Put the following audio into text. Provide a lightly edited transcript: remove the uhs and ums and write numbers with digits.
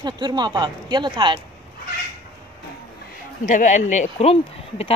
الطيور مع بعض، يلا تعالوا. ده بقى الكرنب بتاع.